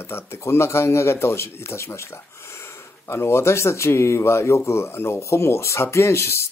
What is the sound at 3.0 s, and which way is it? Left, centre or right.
Speech, left.